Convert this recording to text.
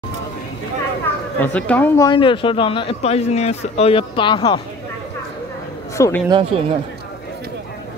我是刚关列车长的110年12月8号，树林站，树林站。